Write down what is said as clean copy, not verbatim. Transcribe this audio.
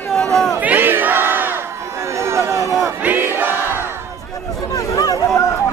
Viva! Viva!